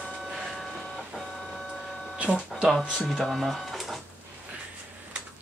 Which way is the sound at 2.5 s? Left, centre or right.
Centre.